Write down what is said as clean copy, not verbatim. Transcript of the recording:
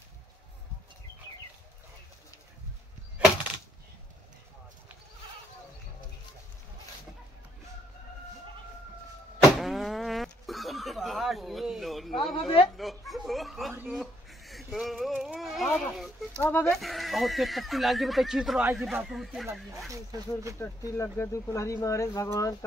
का भा बे? का भा बे? बहुत तेज टट्टी लाग गई, बताई, चीर तो आई बाप, बहुत तेज लग गया। ससुर की टट्टी लग गई, तू कुल्हरी मारे भगवान।